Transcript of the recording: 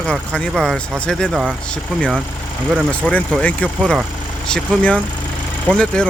카니발 4세대다 싶으면, 안 그러면 소렌토 NQ4라 싶으면 본네트.